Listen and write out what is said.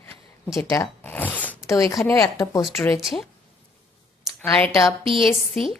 যেটা, তো এখানেও একটা পোস্ট রয়েছে। আর এটা পিএসসি।